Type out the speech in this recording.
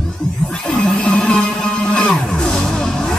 (no speech)